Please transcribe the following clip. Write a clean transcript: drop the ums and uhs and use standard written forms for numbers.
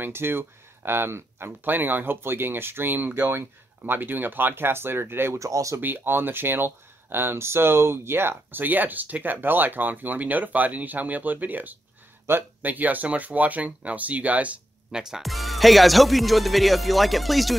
Too. I'm planning on hopefully getting a stream going. I might be doing a podcast later today, which will also be on the channel. So yeah, just tick that bell icon if you want to be notified anytime we upload videos. But thank you guys so much for watching, and I'll see you guys next time. Hey guys, hope you enjoyed the video. If you like it, please do